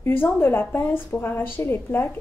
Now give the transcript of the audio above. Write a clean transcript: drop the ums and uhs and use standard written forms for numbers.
Usant de la pince pour arracher les plaques,